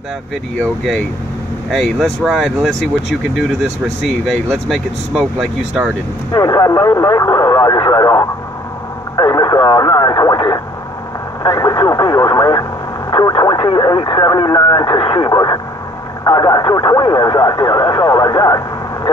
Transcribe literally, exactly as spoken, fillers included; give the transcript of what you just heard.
That video gate. Hey, let's ride and let's see what you can do to this receive. Hey, let's make it smoke like you started. Hey, Rogers, right on. Hey, Mister Uh, nine twenty. Ain't with two pills, man. two twenty-eight seventy-nine Toshibas. I got two twins out there. That's all I got.